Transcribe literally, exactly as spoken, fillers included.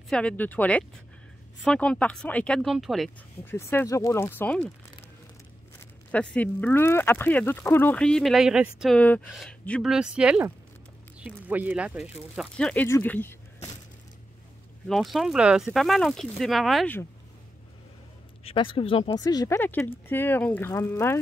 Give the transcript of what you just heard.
Serviettes de toilette, cinquante par cent et quatre gants de toilette. Donc c'est seize euros l'ensemble. Ça c'est bleu. Après il y a d'autres coloris, mais là il reste euh, du bleu ciel. Celui que vous voyez là, attendez, je vais vous le sortir. Et du gris. L'ensemble, c'est pas mal en kit démarrage. Je sais pas ce que vous en pensez. J'ai pas la qualité en grammage.